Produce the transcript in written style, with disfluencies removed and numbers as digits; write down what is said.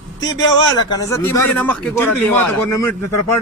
تی بیا واله کنه، زه تی مړې نه مخکې ګوره. تی ما ته ګورنمنټ د طرفه.